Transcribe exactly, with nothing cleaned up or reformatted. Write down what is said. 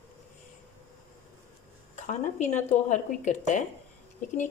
खाना पीना तो हर कोई करता है, लेकिन एक।